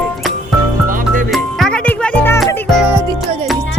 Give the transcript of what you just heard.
কাকা ডিগবাজি দাও, কাকা ডিগবাজি দিচ্ছে, দিচ্ছে।